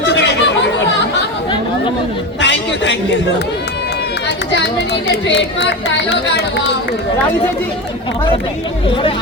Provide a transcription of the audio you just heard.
Thank you, thank you. അത് ജാൻമണിന്റെ trade mark ഡയലോഗാണ്.